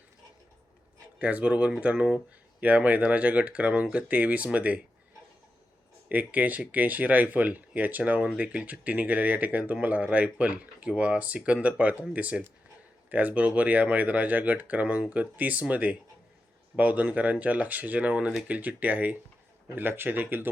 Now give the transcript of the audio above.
त्याचबरोबर मित्रांनो, या मैदानाच्या गट क्रमांक 23मध्ये 8181 रायफल याच्या नावानं देखील चिठ्ठी निघालेली. या ठिकाणी तुम्हाला रायफल किंवा सिकंदर पळताना दिसेल. त्याचबरोबर या मैदानाच्या गट क्रमांक 30मध्ये बावधनकरांच्या लक्षाच्या नावानं देखील चिठ्ठी आहे. म्हणजे लक्ष देखील.